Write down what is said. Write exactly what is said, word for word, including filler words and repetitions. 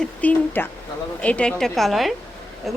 তিনটা, এটা একটা কালার।